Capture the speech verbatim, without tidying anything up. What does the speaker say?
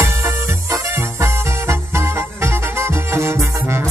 (no speech)